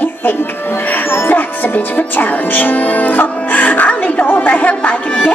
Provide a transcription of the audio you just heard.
Think. That's a bit of a challenge. Oh, I'll need all the help I can get.